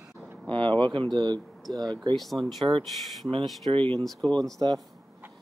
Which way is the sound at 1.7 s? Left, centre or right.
Right.